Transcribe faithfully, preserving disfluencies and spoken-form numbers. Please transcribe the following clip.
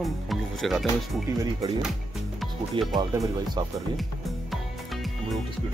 हम लोग कुछ खाते हैं। स्कूटी मेरी खड़ी है, स्कूटी है पार्कड है, मेरी वाइफ साफ कर रही है। हम लोग की स्पीड।